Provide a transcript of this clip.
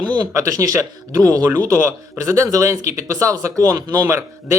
Тому, а точніше 2 лютого, президент Зеленський підписав закон номер